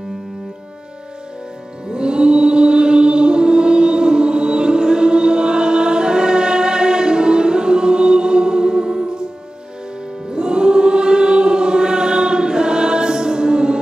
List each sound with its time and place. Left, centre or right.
1.9 s choir: right
10.3 s choir: right